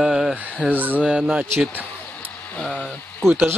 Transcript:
Значит, какую-то